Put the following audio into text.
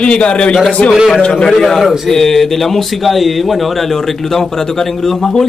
Clínica de rehabilitación, Pancho, en realidad, recuperé para el rock, sí. De la música, y bueno, ahora lo reclutamos para tocar en Grudos Más Bolsa.